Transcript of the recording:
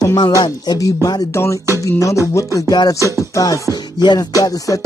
For my life. Everybody don't even know that what they gotta sacrifice. Yeah, that's gotta sacrifice.